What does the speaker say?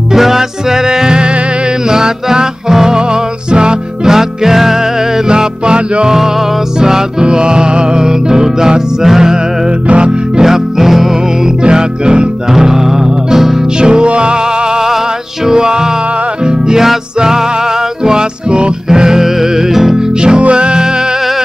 Na serena da roça, naquela palhoça do alto da serra, e a fonte a cantar. Chua, chua, e as águas correr, chuê.